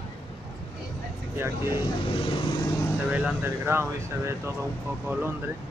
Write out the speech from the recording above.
Y aquí se ve el underground y se ve todo un poco Londres.